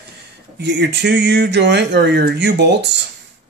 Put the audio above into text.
You get your two U joint or your U bolts.